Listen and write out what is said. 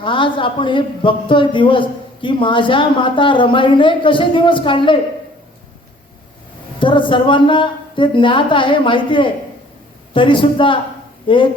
आज आपण हे बघतोय दिवस की माझ्या माता रमाईने कसे दिवस काढले, तर सर्वांना ते ज्ञात आहे, माहिती आहे, तरीसुद्धा एक.